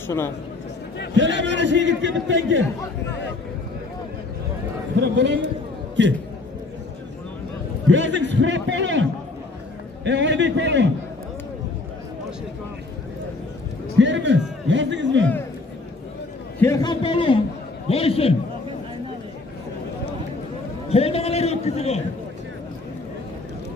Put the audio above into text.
Shuni. Kela mana shu yigitga bittan kel. Suhrob bo'ladimi? Kel. Yozing Suhrob polvon. Ey Oybek polvon. Termiz, yozdingizmi? Sherxon polvon, Boysun. Qo'ldomalar o'tkazib ol.